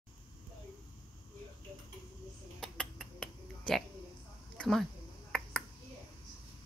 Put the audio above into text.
Jack, come on.